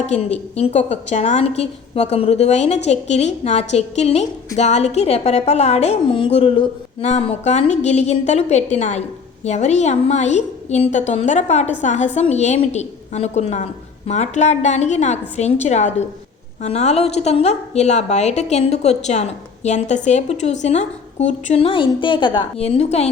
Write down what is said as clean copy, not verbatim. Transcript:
తాకింది. ఇంకొక క్షణానికి ఒక మృదువైన చెక్కిలి నా చెక్కిలిని, గాలికి రెపరెపలాడే ముంగురులు నా ముఖాన్ని గిలిగింతలు పెట్టినాయి. ఎవరీ అమ్మాయి? ఇంత తొందరపాటు సాహసం ఏమిటి? అనుకున్నాను. మాట్లాడ్డానికి నాకు ఫ్రెంచ్ రాదు. అనాలోచితంగా ఇలా బయటకెందుకొచ్చాను? ఎంతసేపు చూసినా, కూర్చున్నా ఇంతే కదా! ఎందుకైనా.